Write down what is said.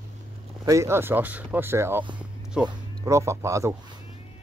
Right, that's us, we're set up. So, we're off a paddle.